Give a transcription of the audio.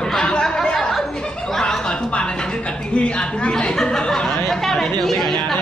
Ông bảo trong bàn này như cả tivi, à tivi này. Đấy, giới thiệu với cả nhà.